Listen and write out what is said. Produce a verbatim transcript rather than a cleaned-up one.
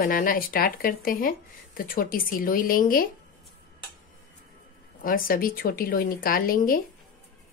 बनाना start करते हैं। तो छोटी सी लोई लेंगे और सभी छोटी लोई निकाल लेंगे।